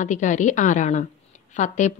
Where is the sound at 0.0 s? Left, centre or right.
Left.